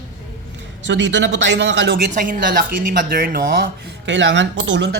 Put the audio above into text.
So dito na po tayo, mga kalugit, sa hinlalaki ni Mother, no? Kailangan putulon.